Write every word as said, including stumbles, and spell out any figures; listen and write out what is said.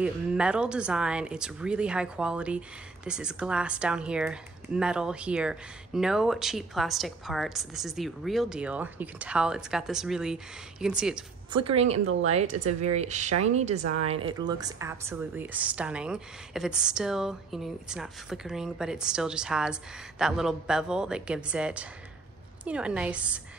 Metal design, it's really high quality. This is glass down here, metal here, no cheap plastic parts. This is the real deal. You can tell it's got this really, you can see it's flickering in the light. It's a very shiny design. It looks absolutely stunning. If it's still, you know, it's not flickering, but it still just has that little bevel that gives it, you know, a nice